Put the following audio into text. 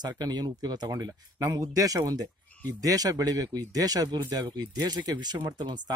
ಸರ್ಕಾರ ಏನು ಉಪಯೋಗ ತಗೊಂಡಿಲ್ಲ. ನಮ್ಮ ಉದ್ದೇಶ ಒಂದೇ, ಈ ದೇಶ ಬೆಳಿಬೇಕು, ಈ ದೇಶ ಅಭಿವೃದ್ಧಿ ಆಗಬೇಕು, ಈ ದೇಶಕ್ಕೆ ವಿಶ್ವಮಟ್ಟದಲ್ಲಿ ಒಂದು ಸ್ಥಾನ.